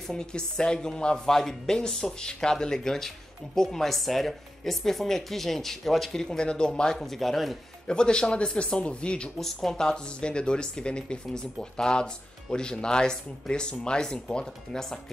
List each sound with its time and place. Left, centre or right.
0.1 s speech: centre
6.2 s speech: centre
7.8 s speech: centre
9.4 s speech: centre